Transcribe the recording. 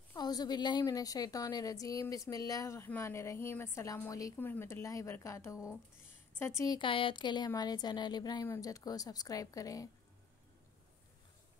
औज़ुबिल्लाहि मिनश्शैतानिर्रजीम, बिस्मिल्लाहिर्रहमानिर्रहीम। अस्सलामु अलैकुम रहमतुल्लाहि वबरकातुहू। सच्ची हिकायत के लिए हमारे चैनल इब्राहिम अमजद को सब्सक्राइब करें।